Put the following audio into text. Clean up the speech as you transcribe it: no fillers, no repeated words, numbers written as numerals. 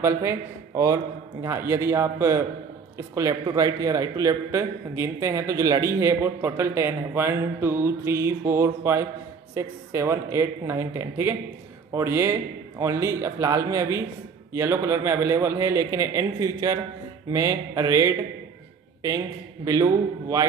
Bulb है। और यहाँ यदि आप इसको left to right या right to left गिनते हैं तो जो लड़ी है वो टोटल 10 है, 1 2 3 4 5 6 7 8 9 10, ठीक है। और ये ओनली फ़िलहाल में अभी येलो कलर में अवेलेबल है, लेकिन इन फ्यूचर में red, pink, blue, white.